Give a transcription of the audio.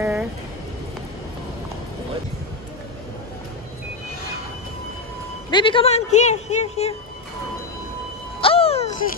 Baby, come on. Here, here, here. Oh!